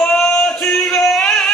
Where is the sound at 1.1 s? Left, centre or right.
Centre.